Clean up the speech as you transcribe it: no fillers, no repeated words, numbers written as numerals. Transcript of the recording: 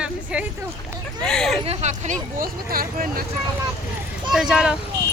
সেই তো। তো চলো।